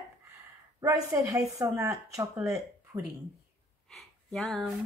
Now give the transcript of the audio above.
Roasted hazelnut chocolate pudding. Yum!